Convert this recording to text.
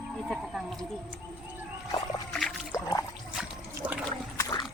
এই একটা কাংড়া দিদি।